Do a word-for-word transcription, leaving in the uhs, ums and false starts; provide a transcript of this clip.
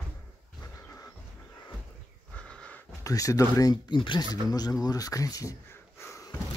Tu jeszcze dobre imprezy by można było rozkręcić.